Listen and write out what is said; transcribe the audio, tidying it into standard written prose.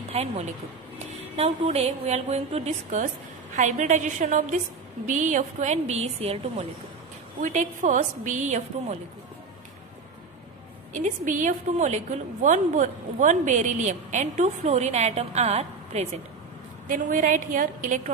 Ethyne molecule. Now today we are going to discuss hybridization of this BeF2 and BeCl2 molecule. We take first BeF2 molecule. In this BeF2 molecule, one beryllium and two fluorine atom are present. Then we write here electron.